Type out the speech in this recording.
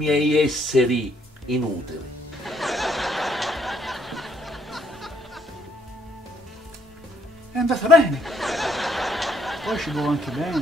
Miei esseri inutili. È andata bene. Poi cibo anche bene.